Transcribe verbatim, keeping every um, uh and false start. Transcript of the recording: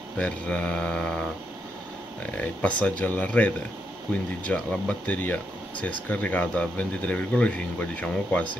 per eh, il passaggio alla rete, quindi già la batteria si è scaricata a ventitré virgola cinque, diciamo quasi.